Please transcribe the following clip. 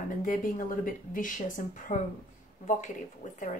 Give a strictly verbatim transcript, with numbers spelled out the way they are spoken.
And they're being a little bit vicious and provocative with their